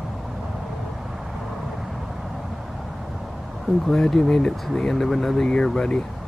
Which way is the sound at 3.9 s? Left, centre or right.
Centre.